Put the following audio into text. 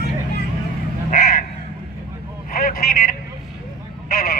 All right. 14 in. No.